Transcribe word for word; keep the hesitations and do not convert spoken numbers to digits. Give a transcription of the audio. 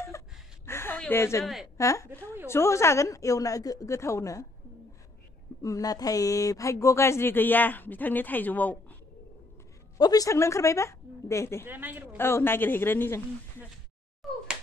दे जों हा ज' जागोन एवना गोथावनो। नाथाय भाग्य गाज्रि गैया बिथांनि थाइजौआव। अफिस थांनो ओंखारबायबा? दे दे, औ नागिरहैग्रोनि जों।